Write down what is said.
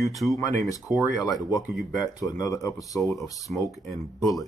YouTube, my name is Corey. I'd like to welcome you back to another episode of Smoke and Bullet.